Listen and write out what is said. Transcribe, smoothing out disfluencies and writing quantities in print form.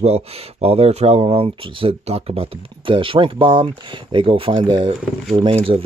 Well, while they're traveling around to talk about the shrink bomb, they go find the remains of